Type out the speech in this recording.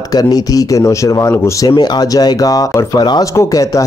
करनी थी कि नौशरवान गुस्से में आ जाएगा और फराज को कहता